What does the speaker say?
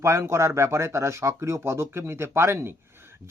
রূপায়ণ করার ব্যাপারে তারা সক্রিয় পদক্ষেপ নিতে পারেননি।